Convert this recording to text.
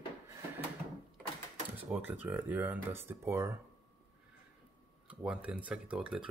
This outlet right there, and that's the power 110 socket outlet.